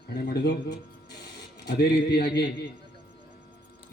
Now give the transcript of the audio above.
ಹಣೆ ಮಾಡಿದು. ಅದೇ ರೀತಿಯಾಗಿ.